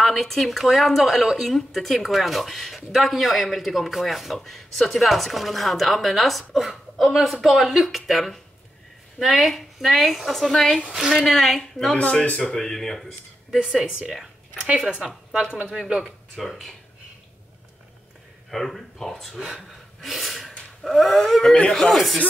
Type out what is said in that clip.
Är ni team koriander eller inte team koriander? Varken jag eller Emil tycker om koriander. Så tyvärr så kommer den här inte användas. Oh, men alltså bara lukten. Nej, nej, alltså nej, nej, nej, nej. No, no. Men det sägs ju att det är genetiskt. Det sägs ju det. Hej förresten, välkommen till min blogg. Tack. Harry Potter. Ja, men helt ärligt, det